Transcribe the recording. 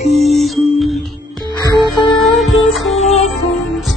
हवा।